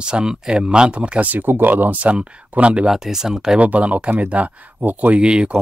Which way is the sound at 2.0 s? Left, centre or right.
Right.